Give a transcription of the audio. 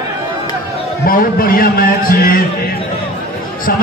बहुत बढ़िया मैच ये।